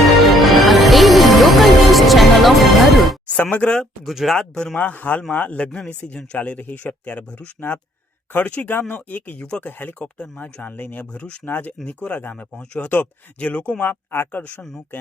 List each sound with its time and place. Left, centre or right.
0.2 s music: centre
3.2 s speech: left
4.0 s speech: centre
4.4 s speech: centre
4.8 s speech: left
13.8 s speech: left